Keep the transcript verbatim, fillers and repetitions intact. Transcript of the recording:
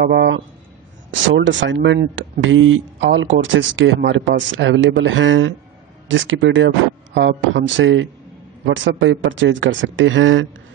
अलावा solved assignment भी all courses के हमारे पास अवेलेबल हैं, जिसकी P D F आप हमसे व्हाट्सएप पर परचेज कर सकते हैं।